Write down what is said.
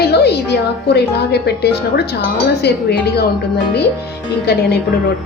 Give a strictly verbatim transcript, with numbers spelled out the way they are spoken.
ఇది ఆకుకూర ఇలాగే పెట్టేసినా కూడా చాలాసేపు వేడిగా ఉంటుందండి. ఇంకా నేను ఇప్పుడు రొట్టె.